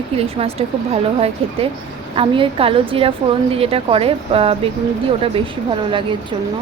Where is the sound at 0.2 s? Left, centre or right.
Right.